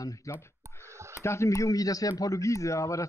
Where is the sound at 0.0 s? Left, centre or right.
Left.